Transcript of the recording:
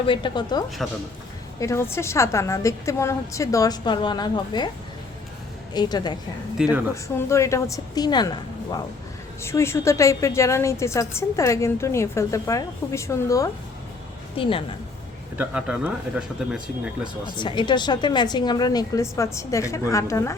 ওয়েটটা কত? 7 আনা। এটা হচ্ছে 7 আনা, দেখতে মনে হচ্ছে 10-12 আনার হবে। এইটা দেখেন, এটা 3 আনা। খুব সুন্দর। এটা হচ্ছে 3 আনা। ওয়াও, সুই সুতা টাইপের যারা নিতে চাচ্ছেন তারা কিন্তু নিয়ে ফেলতে পারেন, খুবই সুন্দর 3 আনা। এটা 8 আনা, এটার সাথে ম্যাচিং নেকলেসও আছে। আচ্ছা, এটার সাথে ম্যাচিং আমরা নেকলেস পাচ্ছি, দেখেন 8 আনা।